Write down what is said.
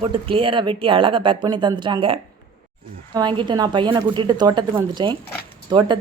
போட்டு கிளியராக வெட்டி அழகாக பேக் பண்ணி தந்துட்டாங்க. வாங்கிட்டு நான் பையனை கூட்டிகிட்டு தோட்டத்துக்கு வந்துட்டேன். தோட்டத்துக்கு.